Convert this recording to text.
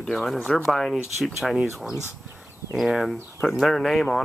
Doing is they're buying these cheap Chinese ones and putting their name on.